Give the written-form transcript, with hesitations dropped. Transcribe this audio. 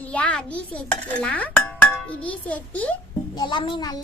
இல்லையா, அதையும் சேர்த்துக்கலாம். இதையும் சேர்த்து எல்லாமே நல்லா.